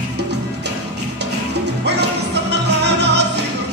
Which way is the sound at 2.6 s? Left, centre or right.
Right.